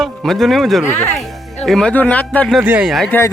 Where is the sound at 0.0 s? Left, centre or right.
Centre.